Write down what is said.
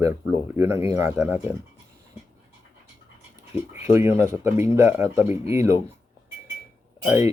Overflow. Yun ang ingatan natin. So yung nasa tabing ilog ay.